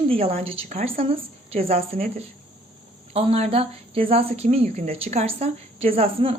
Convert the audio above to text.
Yalancı çıkarsanız cezası nedir? Onlar da cezası kimin yükünde çıkarsa cezasının